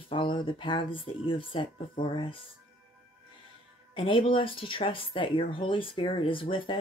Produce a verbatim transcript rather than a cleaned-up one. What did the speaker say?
Follow the paths that you have set before us. Enable us to trust that your Holy Spirit is with us.